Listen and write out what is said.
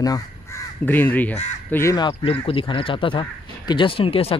ना ग्रीनरी है। तो ये मैं आप लोगों को दिखाना चाहता था कि just in case.